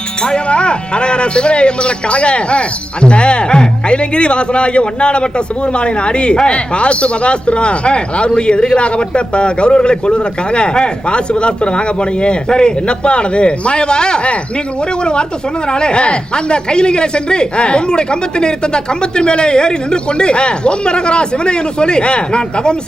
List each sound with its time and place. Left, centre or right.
0.2 s livestock: left
0.4 s a woman's voice: left